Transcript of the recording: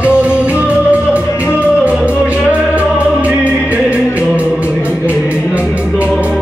Cơn mưa, mưa tôi sẽ tan đi trên trời đầy nắng gió.